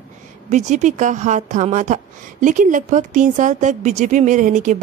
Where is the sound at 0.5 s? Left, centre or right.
Right.